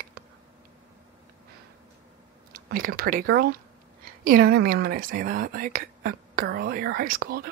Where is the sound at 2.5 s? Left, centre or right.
Right.